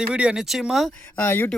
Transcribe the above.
Video நிச்சயமாக YouTube.